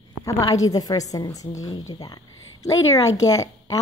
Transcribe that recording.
How about I do the first sentence and you do that? Later I get